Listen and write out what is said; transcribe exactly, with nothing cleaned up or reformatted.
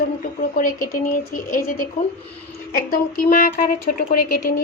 টুকরো করে কেটে নিয়েছি। এই যে দেখুন, একদম কিমা আকারে ছোট করে কেটে নিয়ে।